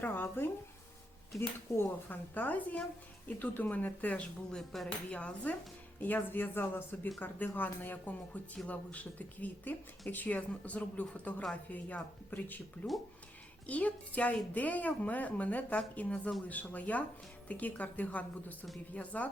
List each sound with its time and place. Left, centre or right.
0.0 s a woman's voice: left
4.5 s speech: centre
5.1 s a woman's voice: centre